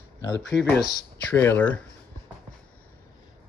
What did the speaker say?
Now the previous trailer